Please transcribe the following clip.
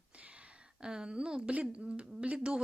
Ну, блідого.